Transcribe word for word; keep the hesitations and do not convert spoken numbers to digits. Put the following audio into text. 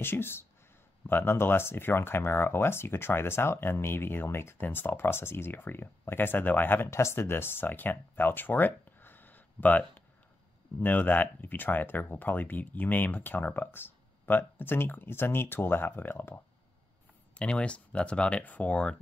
Issues. But nonetheless, if you're on Chimera O S, you could try this out and maybe it'll make the install process easier for you. Like I said, though, I haven't tested this, so I can't vouch for it. But know that if you try it, there will probably be, you may encounter bugs. But it's a neat, it's a neat tool to have available. Anyways, that's about it for